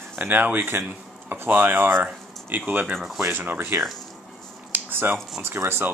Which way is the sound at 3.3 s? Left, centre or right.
Right.